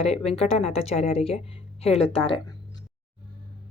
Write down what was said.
ವೆಂಕಟನಾಥಾಚಾರ್ಯರಿಗೆ ಹೇಳುತ್ತಾರೆ.